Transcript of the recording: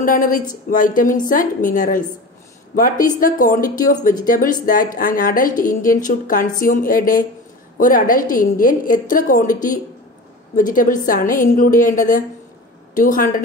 കൊണ്ടാണ് rich? Vitamins and minerals. What is the quantity of vegetables that an adult Indian should consume a day? ഒരു adult Indian എത്ര quantity vegetables ആണ് include ചെയ്യേണ്ടത്? 200.